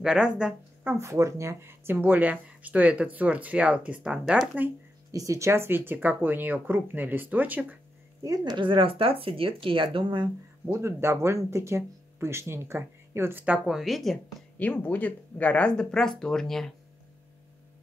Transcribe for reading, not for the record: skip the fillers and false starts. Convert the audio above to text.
гораздо комфортнее. Тем более, что этот сорт фиалки стандартный. И сейчас, видите, какой у нее крупный листочек. И разрастаться детки, я думаю, будут довольно-таки пышненько. И вот в таком виде им будет гораздо просторнее.